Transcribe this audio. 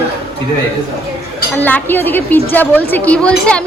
আর lucky ওদিকে pizza বলছে, কি বলছে আমি।